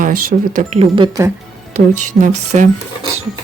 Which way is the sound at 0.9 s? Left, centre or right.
Centre.